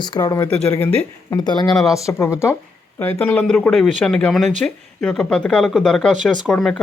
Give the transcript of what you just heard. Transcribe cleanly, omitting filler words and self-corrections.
తీసుకురావడం అయితే జరిగింది మన తెలంగాణ రాష్ట్ర ప్రభుత్వం. రైతన్నులందరూ కూడా ఈ విషయాన్ని గమనించి ఈ యొక్క పథకాలకు దరఖాస్తు చేసుకోవడమే.